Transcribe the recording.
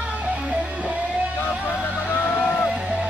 Go for Lebanon!